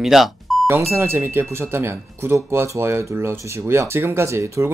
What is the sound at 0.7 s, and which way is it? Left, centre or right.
Speech, right.